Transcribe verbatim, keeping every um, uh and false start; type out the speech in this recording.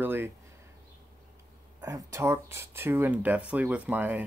Really have talked too in-depthly with my